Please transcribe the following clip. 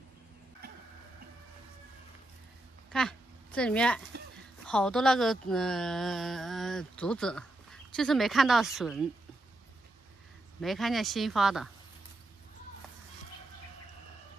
看这里面好多那个竹子，就是没看到笋，没看见新发的。